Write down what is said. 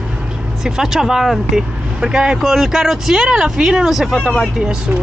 Si faccia avanti, perché col carrozziere alla fine non si è fatto avanti nessuno.